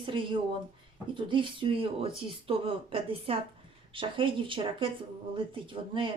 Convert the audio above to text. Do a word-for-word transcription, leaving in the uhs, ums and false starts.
Регіон, і туди всю оці сто п'ятдесят шахедів чи ракет летить в одне.